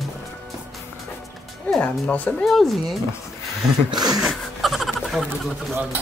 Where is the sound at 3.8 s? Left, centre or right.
Right.